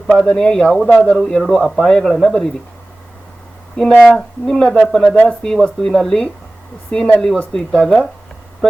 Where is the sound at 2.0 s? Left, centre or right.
Centre.